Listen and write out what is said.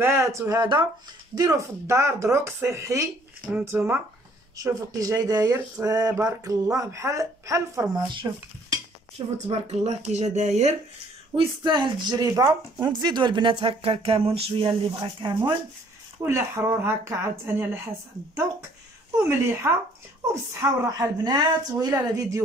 وهذا ديروه في الدار دروك صحي. نتوما شوفوا كي جاي داير تبارك الله بحال الفرماج. شوفوا تبارك الله كي جا داير ويستاهل التجربة. وتزيدوا البنات هكا الكمون شوية اللي بغى كمون ولا حرور هكا عاوتاني على حسب الذوق، ومليحه وبالصحه والراحة البنات. وإلى الفيديو.